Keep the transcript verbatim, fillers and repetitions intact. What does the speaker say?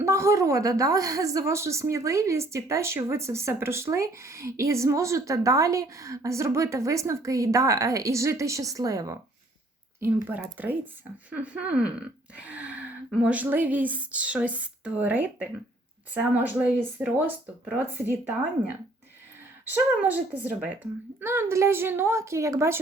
Нагорода, да, за вашу сміливість і те, що ви це все пройшли і зможете далі зробити висновки і, да, і жити щасливо. Імператриця. Хм-хм. Можливість щось створити, це можливість росту, процвітання. Що ви можете зробити? Ну, для жінок, як бачу,